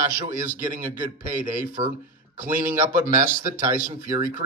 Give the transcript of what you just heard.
Joshua is getting a good payday for cleaning up a mess that Tyson Fury created.